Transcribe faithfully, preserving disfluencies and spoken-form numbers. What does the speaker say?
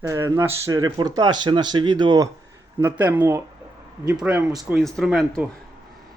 Е, Наш репортаж, чи наше відео на тему дніпроемовського інструменту.